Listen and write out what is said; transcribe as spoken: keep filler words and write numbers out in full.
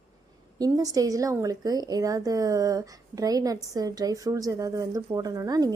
இந்த ஸ்டேஜில் உங்களுக்கு ஏதாவது try nuts, dry fruits ஏதாவது வந்து போடணுன்னா நீங்கள்.